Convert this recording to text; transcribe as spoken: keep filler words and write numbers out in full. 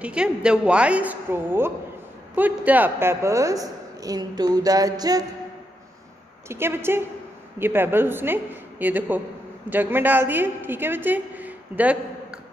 ठीक है। The wise crow put the pebbles into the jug. ठीक है बच्चे, ये पेबल्स उसने ये देखो जग में डाल दिए। ठीक है बच्चे। द.